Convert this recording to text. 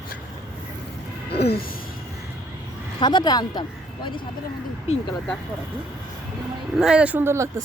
সাদাটা আনতাম, ওই যে সাদাটার মধ্যে পিঙ্ক কালার দাগ করা। না, এটা সুন্দর লাগতেছে।